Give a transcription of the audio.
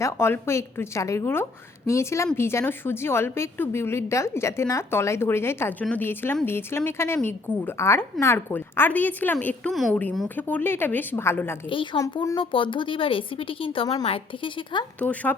অল্প একটু চালের গুঁড়ো নিয়েছিলাম, ভিজানো সুজি, অল্প একটু বিউলির ডাল যাতে না তলায় ধরে যায় তার জন্য দিয়েছিলাম এখানে আমি গুড় আর নারকোল, আর দিয়েছিলাম একটু মৌরি, মুখে পড়লে এটা বেশ ভালো লাগে। এই সম্পূর্ণ পদ্ধতি বা রেসিপিটি কিন্তু আমার মায়ের থেকে শেখা। তো সব